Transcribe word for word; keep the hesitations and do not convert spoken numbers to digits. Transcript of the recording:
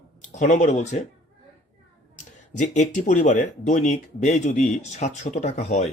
খ নম্বরে বলছে যে একটি পরিবারের দৈনিক ব্যয় যদি সাতশত টাকা হয়।